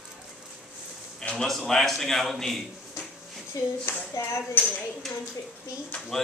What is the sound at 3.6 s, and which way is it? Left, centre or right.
Speech, left.